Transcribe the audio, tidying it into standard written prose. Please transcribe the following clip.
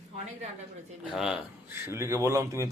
অনেক রান্না করেছে। হ্যাঁ, শিউলিকে বললাম তুমি।